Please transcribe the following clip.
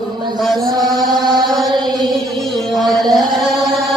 Shalli ala.